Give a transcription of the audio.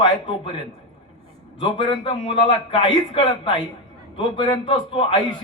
आहे तोपर्यंत, जोपर्यंत मुलाला काहीच कळत नाही तोपर्यंतच तो आईशी.